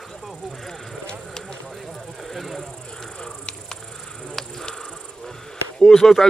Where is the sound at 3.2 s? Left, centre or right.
Centre.